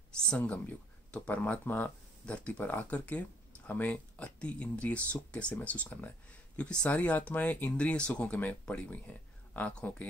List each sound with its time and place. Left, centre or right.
0.3 s speech: centre